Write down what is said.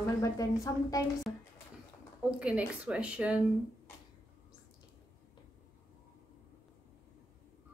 But then sometimes. Okay, next question.